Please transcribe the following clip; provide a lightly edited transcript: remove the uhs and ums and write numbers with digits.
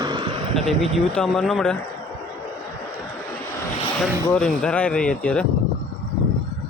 એટલે બીજી ઉતામળ ન મળે, ગોરીને ધરાઈ રહી અત્યારે.